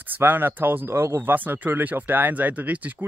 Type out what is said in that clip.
200.000 Euro, was natürlich auf der einen Seite richtig gut